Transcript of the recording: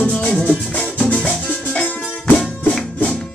Nada.